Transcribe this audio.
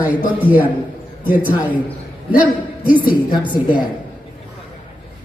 ต้นเทียนเทียนชัยเล่มที่ 4 ครับสีแดง